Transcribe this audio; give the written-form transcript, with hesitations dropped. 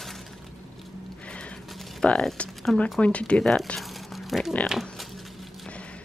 But I'm not going to do that right now.